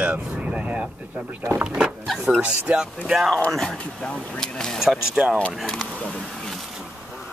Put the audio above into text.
3.5. December's down 3 cents. First step down. March is down 3.5. Touchdown.